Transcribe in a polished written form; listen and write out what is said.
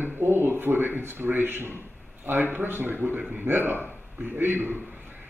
All for their inspiration. I personally would have never be able.